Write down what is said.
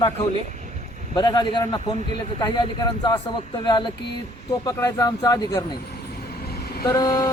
दाखवले, बऱ्याच अधिकाऱ्यांना फोन केले, तर काही अधिकाऱ्यांचं असं वक्तव्य आलं की तो पकडायचा आमचा अधिकार नाही. तर.